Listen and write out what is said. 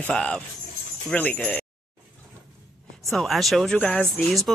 5. Really good. So I showed you guys these before.